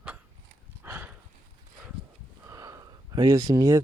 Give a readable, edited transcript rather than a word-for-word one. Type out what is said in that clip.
A jest